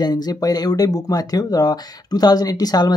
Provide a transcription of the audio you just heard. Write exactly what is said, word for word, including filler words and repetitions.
Designing चाहिँ पहिला एउटै बुकमा थियो र two thousand eighty सालमा।